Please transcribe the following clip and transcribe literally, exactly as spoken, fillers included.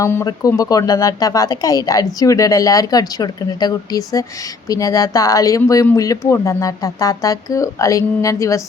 ഉമ്രക്ക് മുമ്പ് കൊണ്ടുവന്നാട്ടോ. അപ്പോൾ അതൊക്കെ അടിച്ചു വിടുകയാണ്, എല്ലാവർക്കും അടിച്ചു കൊടുക്കുന്നുണ്ട് കേട്ടോ കുട്ടീസ്. പിന്നെ അതാ താളിയും പോയി മുല്ലപ്പൂ കൊണ്ടുവന്നാട്ടോ. താത്താക്ക് അളിങ്ങനെ ദിവസം.